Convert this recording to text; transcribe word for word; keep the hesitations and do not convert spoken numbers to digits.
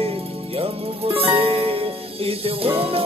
E amo você. E teu.